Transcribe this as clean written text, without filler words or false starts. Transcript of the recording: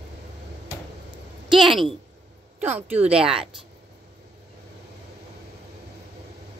Danny, don't do that.